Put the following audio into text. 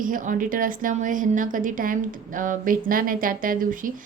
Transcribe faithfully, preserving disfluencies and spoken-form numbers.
हे ऑडिटर असल्यामुळे ह्यांना कधी टाईम भेटणार नाही त्या त्या दिवशी.